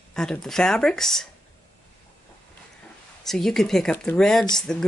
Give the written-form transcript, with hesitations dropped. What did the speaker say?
Out of the fabrics. So you could pick up the reds, the